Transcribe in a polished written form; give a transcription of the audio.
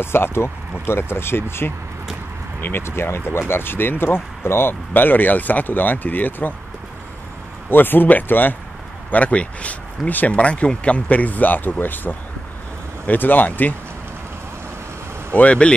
Alzato, motore 316, non mi metto chiaramente a guardarci dentro, però bello rialzato davanti e dietro. Oh, è furbetto, eh? Guarda qui, mi sembra anche un camperizzato questo. Vedete davanti? Oh, è bellino.